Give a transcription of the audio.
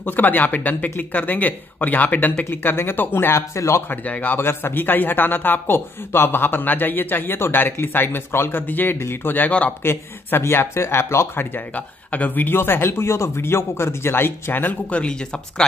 उसके बाद यहाँ पे डन पे क्लिक कर देंगे और यहाँ पे डन पे क्लिक कर देंगे तो उन ऐप से लॉक हट जाएगा। अब अगर सभी का ही हटाना था आपको तो आप वहां पर ना जाइए, चाहिए तो डायरेक्टली साइड में स्क्रॉल कर दीजिए, डिलीट हो जाएगा और आपके सभी ऐप से ऐप लॉक हट जाएगा। अगर वीडियो से हेल्प हुई हो तो वीडियो को कर दीजिए लाइक, चैनल को कर लीजिए सब्सक्राइब।